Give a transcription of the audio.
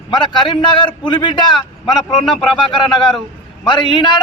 మన కరీంనగర్ పులిబిడ్డ మన పొన్నం ప్రభాకర్ అన్న గారు. మరి ఈనాడు.